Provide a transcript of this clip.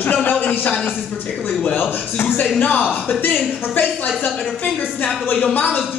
You don't know any Shanices particularly well, so you say nah, but then her face lights up and her fingers snap the way your mama's do.